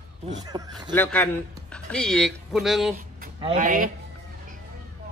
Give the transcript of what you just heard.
แล้วกันมีอีกผู้หนึ่ง ไผ